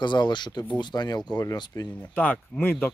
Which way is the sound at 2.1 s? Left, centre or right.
Left.